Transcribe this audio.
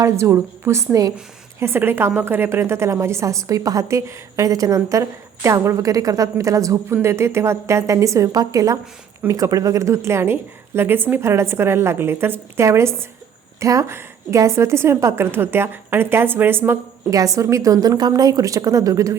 झाडझूड, पुसणे हे सगळे कामं करेपर्यंत त्याला माझी सासूबाई पाहते आणि त्याच्यानंतर ते आंघोळ वगैरे करतात. मी त्याला झोपून देते. तेव्हा त्यांनी स्वयंपाक केला, मी कपडे वगैरे धुतले आणि लगेच मी फराळाचं करायला लागले. तर त्यावेळेस त्या गॅसवरती स्वयंपाक करत होत्या आणि त्याच वेळेस मग गॅसवर मी दोन दोन काम नाही करू शकत ना, दोघी दोघी.